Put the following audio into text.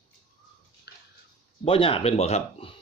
บ่ยากเป็นบ่ครับ